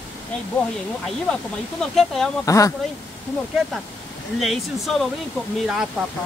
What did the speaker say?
Ey, vos, y ahí va, como ahí tu horqueta, ya vamos a pasar por ahí, tu horqueta. Le hice un solo brinco, mira, papá.